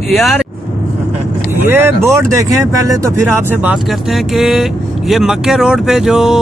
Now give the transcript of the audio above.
यार ये बोर्ड देखें पहले, तो फिर आपसे बात करते हैं कि ये मक्के रोड पे जो।